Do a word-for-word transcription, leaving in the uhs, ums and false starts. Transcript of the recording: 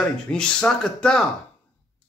Zariņš. Viņš saka tā,